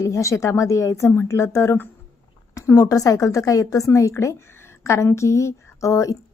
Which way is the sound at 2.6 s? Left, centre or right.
Left.